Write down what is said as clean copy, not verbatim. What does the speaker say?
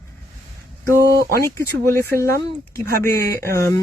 তো অনেক কিছু বলে ফেললাম, কিভাবে।